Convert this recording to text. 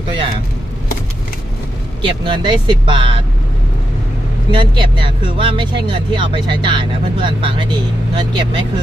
ตัวอย่าง เก็บเงินได้ 10 บาท เงินเก็บเนี่ยคือว่าไม่ใช่เงินที่เอาไปใช้จ่ายนะเพื่อนๆฟังให้ดี เงินเก็บไม่คือ